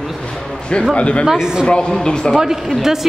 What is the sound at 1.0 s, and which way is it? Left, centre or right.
Speech, left.